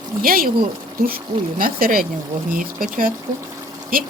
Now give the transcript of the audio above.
Я його тушкую на середньому вогні спочатку. І